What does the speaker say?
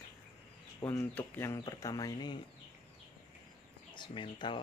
Untuk yang pertama ini semental.